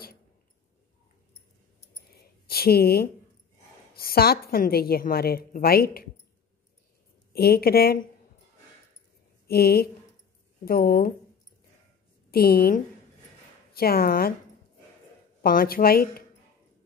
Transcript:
6, 7 फंदे ये हमारे वाइट, एक रेड, 1 2 3 4 5 वाइट।